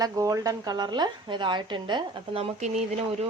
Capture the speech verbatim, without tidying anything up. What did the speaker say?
Golden കളറിൽ ഇതായിട്ടുണ്ട്. അപ്പം നമുക്കിനി ഇതിനെ ഒരു